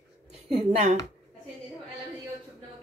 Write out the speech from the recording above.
Na. Kasi hindi naman alam ni YouTube na.